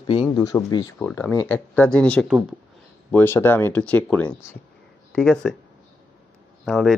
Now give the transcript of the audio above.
Being 220 volt. আমি একটা জিনিস একটু বইয়ের সাথে আমি একটু চেক করে নিচ্ছি, ঠিক আছে, তাহলে।